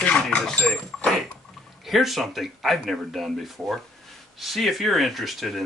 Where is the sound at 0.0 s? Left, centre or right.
Left.